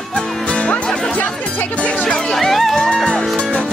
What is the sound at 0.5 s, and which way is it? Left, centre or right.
Music, left.